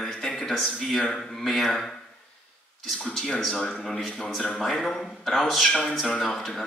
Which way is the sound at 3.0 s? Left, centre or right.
Centre.